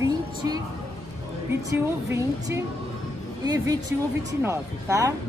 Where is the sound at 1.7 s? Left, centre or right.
Centre.